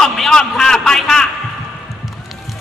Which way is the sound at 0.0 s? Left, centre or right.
Centre.